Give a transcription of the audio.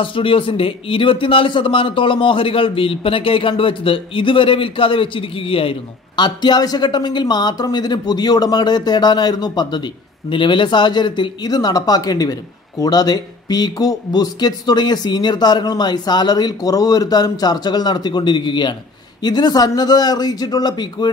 സ്റ്റുഡിയോസിന്റെ 24% ഓഹരികൾ വിൽപ്പനയ്ക്കായി കണ്ടുവച്ചത് ഇതുവരെ വിൽക്കാതെ വെച്ചിരിക്കുകയായിരുന്നു. അത്യാവശ്യഘട്ടമെങ്കിൽ മാത്രം ഇതിന് പുതിയ ഉടമകളെ തേടാനായിരുന്നു പദ്ധതി. നിലവിലെ സാഹചര്യത്തിൽ ഇത് നടപ്പാക്കേണ്ടി വരും. കൂടാതെ പീക്കു, ബുസ്കെറ്റ്സ് തുടങ്ങിയ സീനിയർ താരങ്ങളുമായി സാലറിയിൽ കുറവ് വരുത്താനും ചർച്ചകൾ നടത്തിക്കൊണ്ടിരിക്കുകയാണ്. ഇതിന് സന്നദ്ധത അറിയിച്ചിട്ടുള്ള പിക്കുയുടെ